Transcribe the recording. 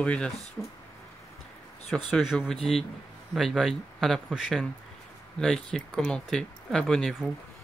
Sur ce, je vous dis bye bye, à la prochaine. Likez, commentez, abonnez-vous.